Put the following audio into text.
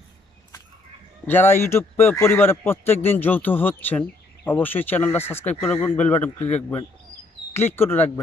যারা ইউটিউব পরিবারে প্রত্যেক দিন যৌথ হচ্ছেন, অবশ্যই চ্যানেলটা সাবস্ক্রাইব করে রাখবেন, bell button click করে রাখবেন।